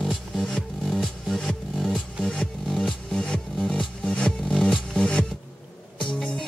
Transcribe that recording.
(no speech)